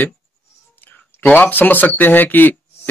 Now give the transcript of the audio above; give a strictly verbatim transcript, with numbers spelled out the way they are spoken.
तो आप समझ सकते हैं कि।